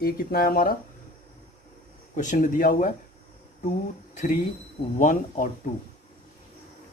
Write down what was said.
ए कितना है हमारा, क्वेश्चन में दिया हुआ है 2 3 1 और 2।